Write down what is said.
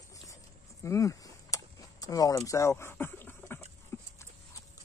Ngon làm sao.